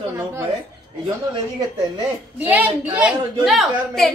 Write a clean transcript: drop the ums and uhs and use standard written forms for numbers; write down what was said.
No fue. Y yo no le dije tené. Bien, bien. No,